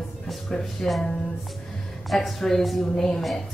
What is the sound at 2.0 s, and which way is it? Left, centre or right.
Speech, centre.